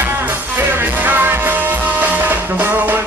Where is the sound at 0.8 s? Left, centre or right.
Right.